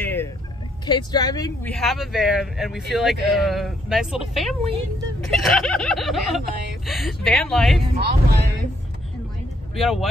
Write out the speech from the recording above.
Kate's driving, we have a van, and we feel like a nice little family. Van life. Van life. Mom life. We got a what?